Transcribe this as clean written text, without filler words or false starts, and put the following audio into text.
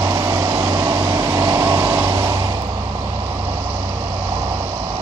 (no speech)